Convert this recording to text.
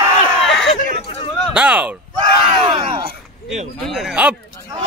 Down. Up.